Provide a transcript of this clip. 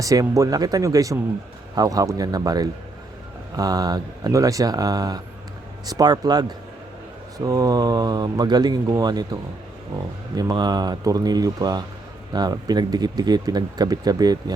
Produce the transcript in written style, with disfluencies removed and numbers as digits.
Assemble. Nakita nyo guys yung hawak-hawak niya na barrel. Ano lang siya, spark plug. So magaling yung gumawa nito. Oh, may mga tornilyo pa na pinagdikit-dikit, pinagkabit-kabit.